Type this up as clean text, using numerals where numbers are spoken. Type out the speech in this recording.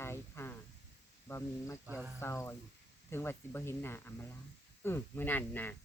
ค่ะบ่มีมาเกี่ยวซอย ถึงว่าสิบ่เห็นหน้าอำมาลามื้อนั้นน่ะ